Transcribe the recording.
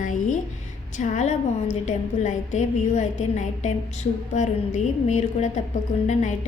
చాలా బాగుంది టెంపుల్ అయితే. వ్యూ అయితే night time super ఉంది. మీరు కూడా తప్పకుండా నైట్.